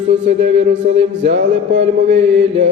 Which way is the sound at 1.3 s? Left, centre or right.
Right.